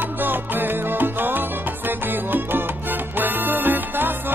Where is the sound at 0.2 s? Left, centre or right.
Right.